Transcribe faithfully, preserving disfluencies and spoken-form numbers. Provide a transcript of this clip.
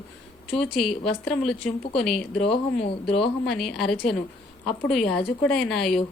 చూచి వస్త్రములు చింపుకొని ద్రోహము ద్రోహమని అరచెను. అప్పుడు యాజకుడైన.